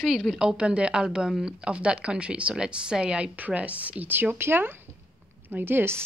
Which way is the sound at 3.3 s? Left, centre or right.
Right.